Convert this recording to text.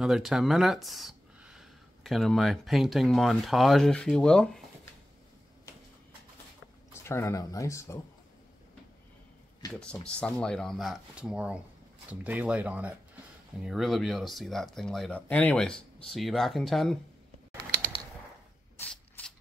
Another 10 minutes. Kind of my painting montage, if you will. It's turning out nice though. Get some sunlight on that tomorrow, some daylight on it, and you'll really be able to see that thing light up. Anyways, see you back in 10.